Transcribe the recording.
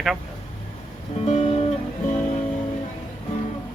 ครับ